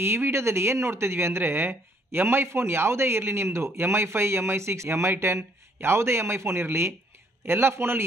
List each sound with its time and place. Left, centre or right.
0.0 s speech: right
3.4 s a man's voice: right